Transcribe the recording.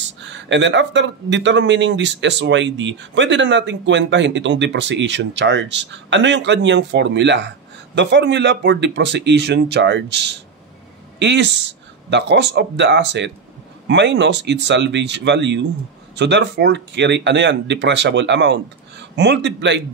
And then after determining this SYD, pwede na natin kwentahin itong depreciation charge. Ano yung kanyang formula? The formula for depreciation charge is the cost of the asset minus its salvage value. So therefore, carry, ano yan, depreciable amount, multiplied.